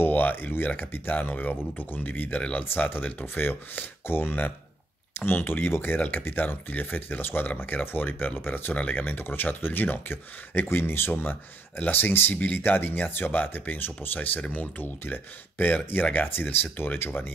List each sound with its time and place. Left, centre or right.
0.0 s a sound: left
1.1 s speech: left
5.9 s speech: left
8.7 s speech: left
9.0 s speech: left